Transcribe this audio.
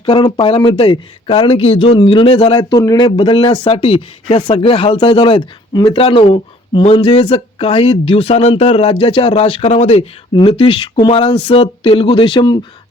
राजकारण पाहायला मिळतंय, कारण की जो निर्णय झाला आहे तो निर्णय बदलण्यासाठी ह्या सगळ्या हालचाली चालू आहेत. मित्रांनो, म्हणजेच काही दिवसानंतर राज्याच्या राजकारणामध्ये नितीश कुमारांसह तेलुगू देशम.